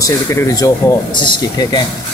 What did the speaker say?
教えてくれる情報、知識、経験。